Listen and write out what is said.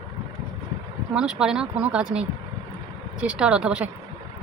মানুষ পারে না কোনো কাজ নেই, চেষ্টা আর অধ্যবসায়।